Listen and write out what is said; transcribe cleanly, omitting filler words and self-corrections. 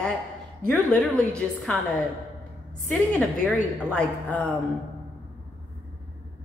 You're literally just kind of sitting in a very like,